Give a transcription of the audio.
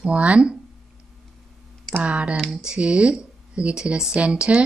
1, bottom 2, hook it to the center.